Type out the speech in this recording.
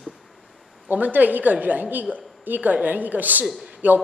我们对一个人、一个人、一个事有。